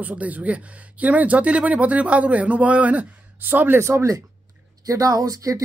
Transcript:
सोध्दैछु के, किनभने जतिले पनि बद्रीबहादुर हेर्नुभयो हैन, सबले केटा होस् केटी।